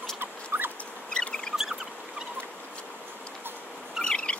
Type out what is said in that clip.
(no speech)